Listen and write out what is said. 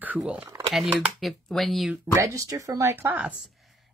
Cool. And when you register for my class,